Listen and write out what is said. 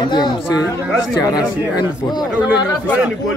Ambia mzee siarasi anybody.